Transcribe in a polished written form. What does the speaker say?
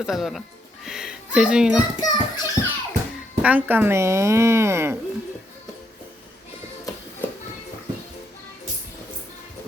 자더라. 재중이는 깜깜해.